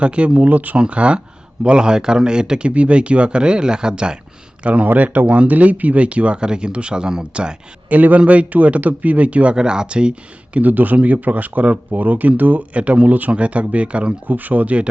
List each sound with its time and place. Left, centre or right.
0.0 s speech: right
0.3 s speech: right
0.8 s speech: right
4.6 s speech: right
7.9 s speech: right
8.2 s speech: right
10.6 s speech: right
14.3 s speech: right